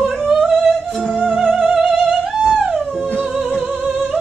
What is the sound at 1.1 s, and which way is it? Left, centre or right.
Music, centre.